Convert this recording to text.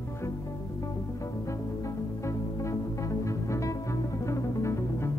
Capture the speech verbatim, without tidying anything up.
(no speech)